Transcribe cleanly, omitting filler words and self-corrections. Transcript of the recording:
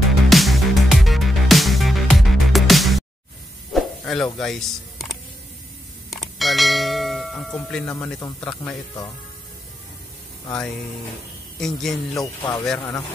Hello guys. Bali, ang complaint naman nitong truck na ito ay engine low power, ano?